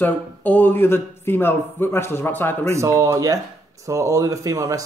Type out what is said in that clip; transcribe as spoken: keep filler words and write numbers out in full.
So all the other female wrestlers are outside the ring? So, yeah. So all of the female wrestlers.